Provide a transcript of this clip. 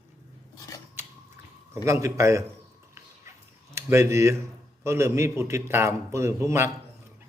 กำลังสิไป ได้ดีเพราะเริ่มมีผู้ติดตามผู้มัก